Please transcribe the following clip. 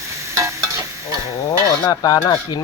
โอ้โห หน้าตาน่ากิน